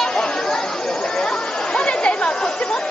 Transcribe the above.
モネちゃん今こっち持って。